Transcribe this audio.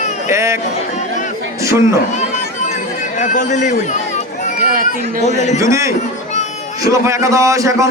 1-0। যদি সুলভ একাদশ এখন।